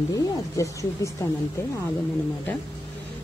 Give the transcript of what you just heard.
అది జస్ట్ చూపిస్తానంతే, ఆగమన్నమాట.